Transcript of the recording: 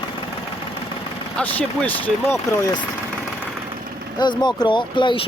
Aż się błyszczy, mokro jest. Jest mokro, klei się.